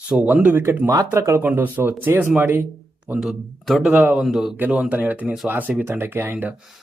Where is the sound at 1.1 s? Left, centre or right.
Right.